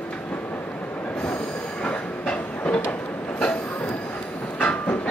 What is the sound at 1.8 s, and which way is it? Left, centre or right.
Train, left.